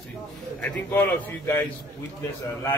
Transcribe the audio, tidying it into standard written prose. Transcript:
I think all of you guys witnessed a live.